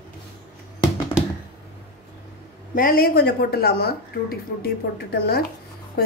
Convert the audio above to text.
மேலேயும் கொஞ்சம் போட்டுடலாமா? Tutti frutti போட்டுட்டோம்னா.